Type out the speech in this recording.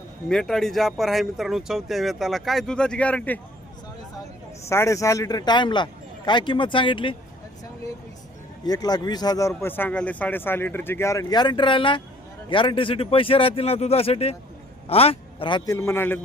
मेटाडी जापर आहे मित्रांनो, चौथ्या वेताला. काय दुधाची गॅरंटी? 6.5 लिटर टाईमला. काय किंमत सांगितली? 1,20,000 रुपये सांगाले. 6.5 लिटरची गॅरंटी. गॅरंटी राहील ना? गॅरंटीसाठी पैसे राहतील ना दुधासाठी? हा, राहतील म्हणाले.